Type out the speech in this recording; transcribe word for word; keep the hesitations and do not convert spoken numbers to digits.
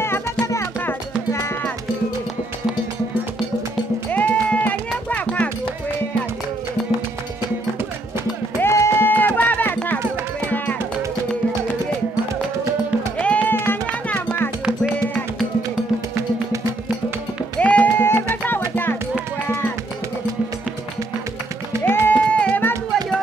Akakabɛ akɔ adwo. Ee, anyi kɔ akɔ adwo kwe ade. Ee, bɔ bɛ ta adwo kwe ade. Ee, anyi na mo adwo kwe ade. Ee, gbɛsɛ wɔ ta adwo kwe ade. Ee, ma tu wo yo.